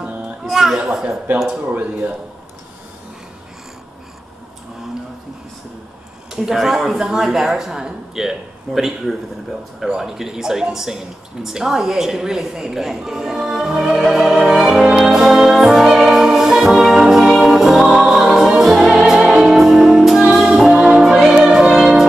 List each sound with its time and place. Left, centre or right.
0.4 s music: centre
1.6 s speech: right
6.3 s speech: centre
11.4 s a sound: centre
17.9 s music: centre